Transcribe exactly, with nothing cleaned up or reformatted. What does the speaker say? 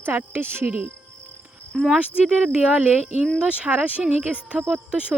চারটে সিঁড়ি। মসজিদের দেওয়ালে ইন্দো সারাসেনিক স্থাপত্য।